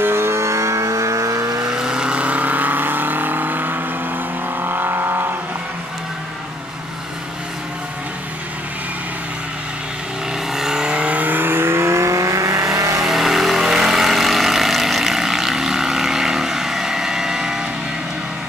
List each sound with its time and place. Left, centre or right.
0.0 s vehicle: right
1.7 s vehicle: centre; by 5.3 s right
10.5 s vehicle: centre; by 13.0 s right
13.0 s vehicle: centre